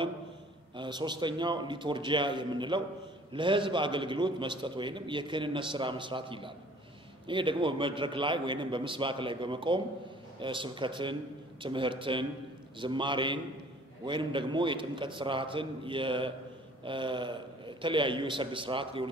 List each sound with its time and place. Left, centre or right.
0.7 s a man's voice: centre